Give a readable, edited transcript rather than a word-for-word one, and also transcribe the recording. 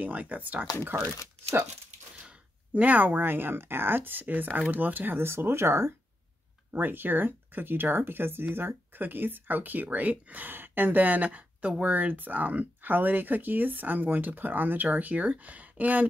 Like that stocking card. So now where I am at is I would love to have this little jar right here, cookie jar, because these are cookies. How cute, right? And then the words holiday cookies, I'm going to put on the jar here. And